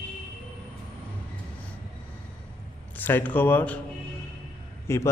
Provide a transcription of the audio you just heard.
Side cover.